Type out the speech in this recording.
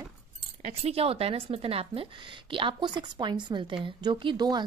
actually क्या होता है ना स्मिथन ऐप में कि आपको 6 पॉइंट्स मिलते हैं जो कि 2